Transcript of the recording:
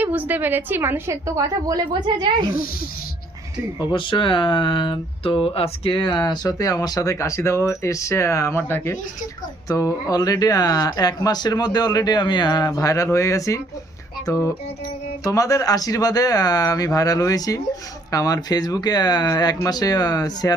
বুঝতে পেরেছি, মানুষের তো কথা বলে বোঝা যায়। অবশ্যই। তো আজকে সাথে আমার সাথে কাশিদাও এসছে আমার ডাকে। তো অলরেডি এক মাসের মধ্যে অলরেডি আমি ভাইরাল হয়ে গেছি। তো তোমাদের আশীর্বাদে আমি ভাইরাল হয়েছি। আমার ফেসবুকে এক মাসে।